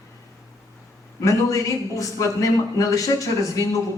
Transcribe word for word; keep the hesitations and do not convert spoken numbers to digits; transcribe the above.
Минулий рік був складним не лише через війну в